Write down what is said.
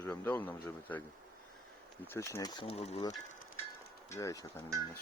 Dolną, żeby tego. I coś nie chcą w ogóle zejść, a tam na